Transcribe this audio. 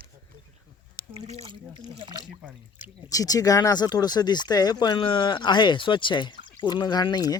छिछी घाण असं थोडंसं दिसतंय, पण आहे, स्वच्छ आहे, पूर्ण घाण नाही आहे.